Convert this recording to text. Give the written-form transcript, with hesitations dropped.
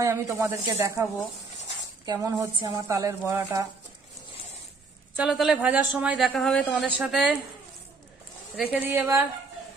আমি তোমাদেরকে দেখাবো কেমন হচ্ছে আমার তালের বড়াটা। চলো তাহলে ভাজার সময় দেখা হবে তোমাদের সাথে। রেখে দিই এবার।